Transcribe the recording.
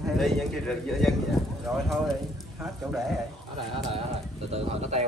Đi dân chơi rừng dân vậy. Rồi thôi đi, hết chỗ để rồi. Hết rồi, hết rồi, hết rồi. Từ từ thôi nó teo.